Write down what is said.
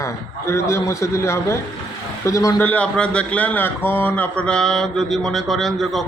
হ্যাঁ, দিয়ে মুছে দিলে হবে। সুধীমণ্ডলী, আপনারা দেখলেন। এখন আপনারা যদি মনে করেন যে কখন।